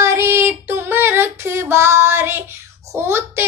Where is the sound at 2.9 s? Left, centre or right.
Right.